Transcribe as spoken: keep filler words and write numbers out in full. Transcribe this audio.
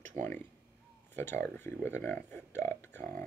twenty photography with an F dot com.